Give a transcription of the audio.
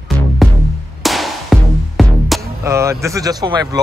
This is just for my vlog.